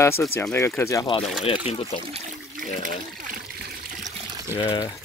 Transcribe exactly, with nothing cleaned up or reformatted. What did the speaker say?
是讲那个客家话的，我也听不懂。呃，这个。